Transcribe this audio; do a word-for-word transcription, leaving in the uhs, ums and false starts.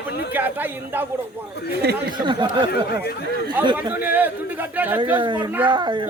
அப்படின்னு கேட்டா இந்தா கூட போறான். அவர் வந்தோடனே துட்டு கட்டா இல்ல கேஸ் போடுறா.